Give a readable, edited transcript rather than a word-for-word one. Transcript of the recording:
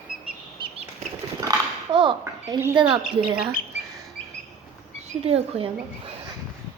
O elimden atlıyor ya. Şuraya koyalım.